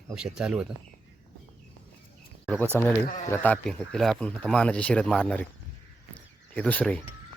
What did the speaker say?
औषध चालू होतं. थोडं चांगलं आहे, तिला ताप आहे, तिला आपण आता मानाची शिरत मारणार आहे. हे दुसरं आहे.